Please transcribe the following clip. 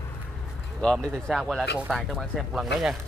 Rồi mình đi từ xa quay lại cái quan tài cho các bạn xem một lần nữa nha.